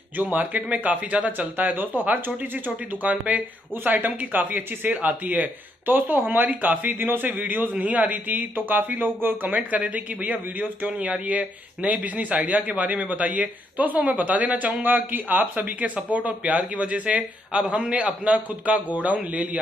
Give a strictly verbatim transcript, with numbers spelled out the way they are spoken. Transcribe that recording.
जो मार्केट में काफी ज्यादा चलता है। दोस्तों हर छोटी से छोटी दुकान पे उस आइटम की काफी अच्छी सेल आती है। दोस्तों हमारी काफी दिनों से वीडियोस नहीं आ रही थी, तो काफी लोग कमेंट कर रहे थे कि भैया वीडियोस क्यों नहीं आ रही है, नए बिजनेस आइडिया के बारे में बताइए। दोस्तों मैं बता देना चाहूंगा कि आप सभी के सपोर्ट और प्यार की वजह से अब हमने अपना खुद का गोडाउन ले लिया।